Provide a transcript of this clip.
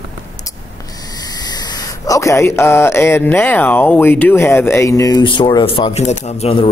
Okay, and now we do have a new sort of function that comes under the